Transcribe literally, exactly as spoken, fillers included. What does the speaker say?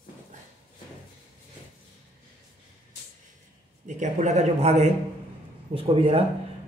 ये कैपुला का जो भाग है उसको भी ज़रा।